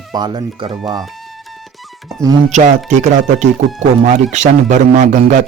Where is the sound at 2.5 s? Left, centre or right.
Right.